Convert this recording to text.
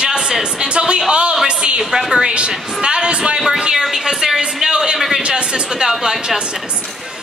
Justice until we all receive reparations. That is why we're here, because there is no immigrant justice without Black justice.